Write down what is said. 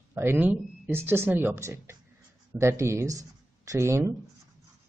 Any stationary object, that is train.